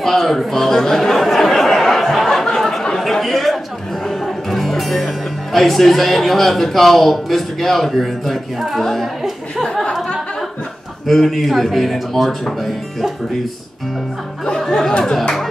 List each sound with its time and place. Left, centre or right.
0.0 s a sound: centre
4.1 s speech: centre
11.1 s speech: centre
14.7 s speech: left